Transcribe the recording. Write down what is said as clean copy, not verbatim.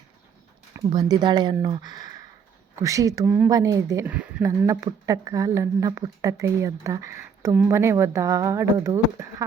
ಬಂದಿದ್ದಾಳೆ ಅನ್ನೋ ಖುಷಿ ತುಂಬಾ ಇದೆ. ನನ್ನ ಪುಟ್ಟಕ್ಕ, ನನ್ನ ಪುಟ್ಟ ಕೈ ಅಂತ ತುಂಬಾ ಒದ್ದಾಡೋದು.